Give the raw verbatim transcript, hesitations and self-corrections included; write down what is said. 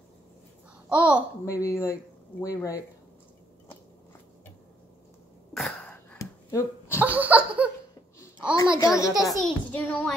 Oh. Maybe like way ripe. Oop. Oh my, don't eat the seeds. Do you know why?